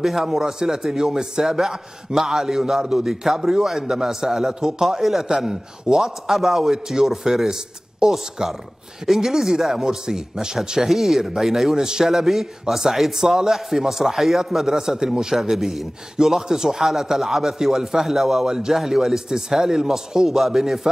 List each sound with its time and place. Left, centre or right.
0.0 s a man's voice: centre